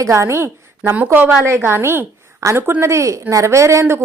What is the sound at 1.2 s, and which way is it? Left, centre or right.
A woman's voice, right.